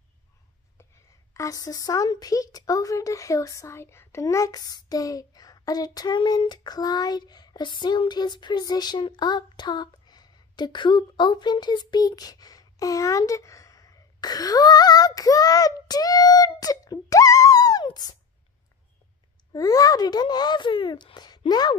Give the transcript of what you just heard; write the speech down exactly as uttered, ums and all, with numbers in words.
As the sun peeked over the hillside the next day, a determined Clyde assumed his position up top. The coop opened his beak and cock-a-doodle dance! Louder than ever. Now.